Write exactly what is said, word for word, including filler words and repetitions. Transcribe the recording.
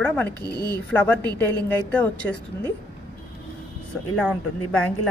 కూడా మనకి ఈ ఫ్లవర్ డీటెయిలింగ్ అయితే వచ్చేస్తుంది. సో ఇలా ఉంటుంది బ్యాంగిల్.